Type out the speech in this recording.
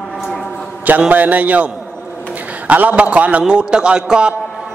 ចឹងមែនទេញោម? ឥឡូវបើគ្រាន់តែងូតទឹកឲ្យគាត់។